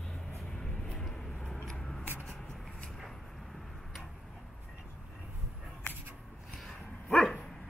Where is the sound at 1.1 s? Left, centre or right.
Centre.